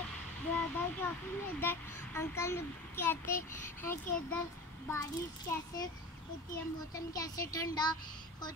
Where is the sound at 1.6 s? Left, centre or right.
Centre.